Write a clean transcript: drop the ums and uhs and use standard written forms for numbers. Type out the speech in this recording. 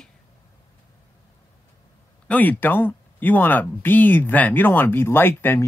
No, you don't. You want to be them. You don't want to be like them.